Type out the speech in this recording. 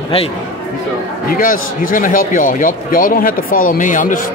Hey, you guys, he's going to help you all. You all don't have to follow me. I'm just